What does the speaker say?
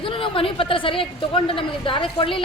ಇದನ್ನು ನಾವು ಮನವಿ ಪತ್ರ ಸರಿಯಾಗಿ ತಗೊಂಡು ನಮಗೆ ದಾರಿ ಕೊಡಲಿಲ್ಲ.